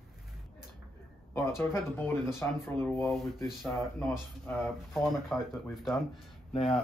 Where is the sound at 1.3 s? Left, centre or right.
Centre.